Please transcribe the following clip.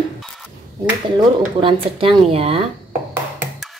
Ini telur ukuran sedang ya.